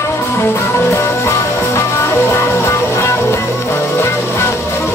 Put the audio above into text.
(no speech)